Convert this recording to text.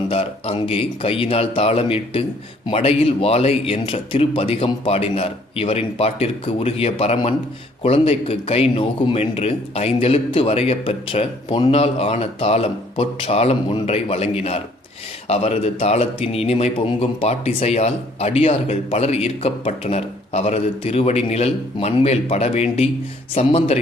வந்தார். அங்கே கையினால் தாளம் இட்டு மடையில் வாழை என்ற திருப்பதிகம் பாடினார். இவரின் பாட்டிற்கு உருகிய பரமன் குழந்தைக்கு கை நோகும் என்று ஐந்தெழுத்து வரையப்பெற்ற பொன்னால் ஆன தாளம் பொற்றாளம் ஒன்றை வழங்கினார். அவரது தாளத்தின் இனிமை பொங்கும் பாட்டிசையால் அடியார்கள் பலர் ஈர்க்கப்பட்டனர். அவரது திருவடி நிழல் மண்மேல் படவேண்டி சம்பந்தரின்.